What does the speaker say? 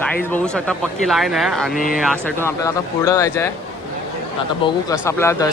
काहीच बघू शकता, पक्की लाईन आहे आणि या साईडून आपल्याला आता पुढं जायचं आहे. आता बघू कसं आपल्याला.